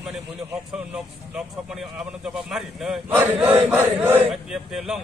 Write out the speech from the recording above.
Mani buini hok nok sokmani abono jobab marinai. Marinai, marinai. IPFT long.